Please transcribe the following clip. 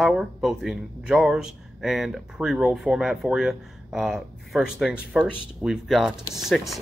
Both in jars and pre-rolled format for you. First things first, we've got 6